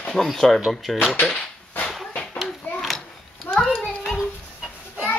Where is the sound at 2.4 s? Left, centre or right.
Left.